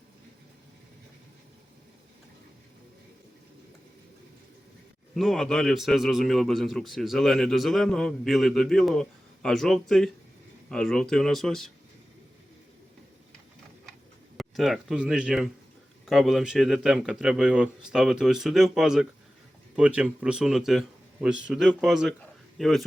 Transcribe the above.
Ну, а далі все зрозуміло без інструкції. Зелений до зеленого, білий до білого, а жовтий у нас ось. Так, тут з нижнім кабелем ще йде темка. Треба його вставити ось сюди в пазик, потім просунути ось сюди в пазик і ось.